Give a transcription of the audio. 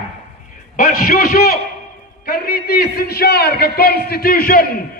Bad shuh shuh ka riti synshar, ka constitution.